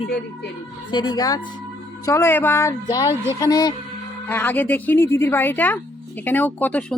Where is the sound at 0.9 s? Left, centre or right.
Centre.